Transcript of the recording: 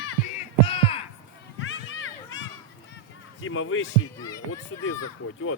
Тіма, вище йди, от сюди заходь, от.